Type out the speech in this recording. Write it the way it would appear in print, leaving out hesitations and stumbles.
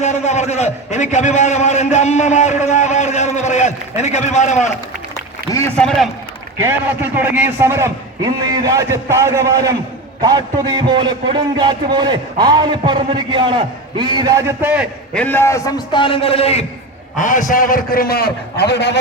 ഞാനെന്നാ പറഞ്ഞത്. എനിക്ക് അഭിമാനമാണ്. എന്റെ അമ്മമാരുടെ നാവാണ് ഞാനെന്ന് പറയാൻ എനിക്ക് അഭിമാനമാണ്. ഈ സമരം കേരളത്തിൽ തുടങ്ങിയ ഈ സമരം ഇന്ന് ഈ രാജ്യത്താകമാനം കാട്ടുതീ പോലെ, കൊടുങ്കാറ്റ് പോലെ ആളിപ്പടർന്നിരിക്കുകയാണ്. ഈ രാജ്യത്തെ എല്ലാ സംസ്ഥാനങ്ങളിലെയും ആശാവർക്കർമാർ അവരുടെ